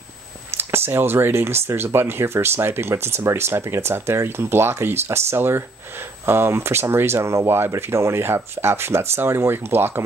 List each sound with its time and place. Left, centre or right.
0.5 s speech: right